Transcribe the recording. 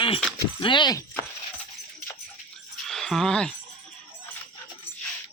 ເອີຍ ໂອ້ຍ.